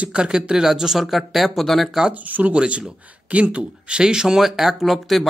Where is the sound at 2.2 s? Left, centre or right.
Right.